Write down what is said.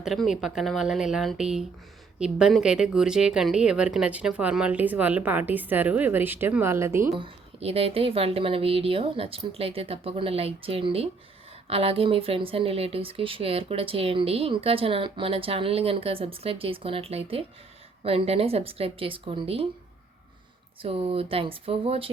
మీ పక్కన వాళ్ళని ఎలాంటి ఇబ్బందికి అయితే గురి చేయకండి. ఎవరికి నచ్చిన ఫార్మాలిటీస్ వాళ్ళు పాటిస్తారు, ఎవరి ఇష్టం వాళ్ళది. ఇదైతే ఇవాళ మన వీడియో. నచ్చినట్లయితే తప్పకుండా లైక్ చేయండి. అలాగే మీ ఫ్రెండ్స్ అండ్ రిలేటివ్స్కి షేర్ కూడా చేయండి. ఇంకా మన ఛానల్ని కనుక సబ్స్క్రైబ్ చేసుకున్నట్లయితే వెంటనే సబ్స్క్రైబ్ చేసుకోండి. So thanks for watching.